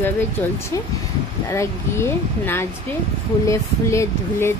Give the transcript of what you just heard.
এভাবে চলছে, তারা গিয়ে নাচবে ফুলে ফুলে ধুলে।